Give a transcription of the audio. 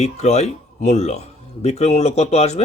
বিক্রয় মূল্য। বিক্রয় মূল্য কত আসবে?